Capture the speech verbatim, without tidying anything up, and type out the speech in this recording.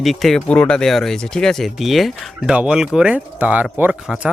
দিক থেকে পুরোটা দেওয়া রয়েছে, ঠিক আছে? দিয়ে ডবল করে তারপর খাঁচা।